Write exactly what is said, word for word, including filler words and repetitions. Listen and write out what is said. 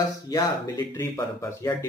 या military purpose या।